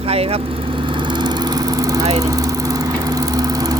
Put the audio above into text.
ไข่ครับ ไข่นี่